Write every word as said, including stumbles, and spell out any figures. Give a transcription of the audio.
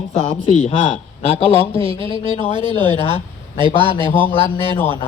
สามสี่ห้านะก็ร้องเพลงเล็กๆน้อยๆได้เลยนะฮะในบ้านในห้องลั่นแน่นอนนะ